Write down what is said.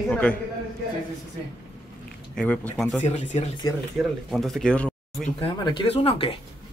Ok. Sí. Güey, pues ¿cuántas? Ciérrale, ciérrale, ciérrale, ciérrale. ¿Cuántas te quieres robar, güey? Tu cámara, ¿quieres una o qué?